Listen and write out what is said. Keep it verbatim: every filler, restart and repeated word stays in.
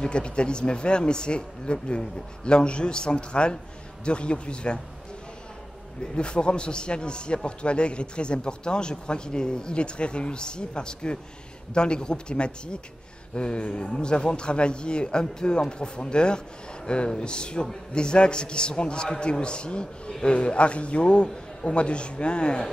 Le capitalisme vert, mais c'est l'enjeu central de Rio plus vingt. Le forum social ici à Porto Alegre est très important. Je crois qu'il est, il est très réussi parce que dans les groupes thématiques, euh, nous avons travaillé un peu en profondeur euh, sur des axes qui seront discutés aussi euh, à Rio au mois de juin.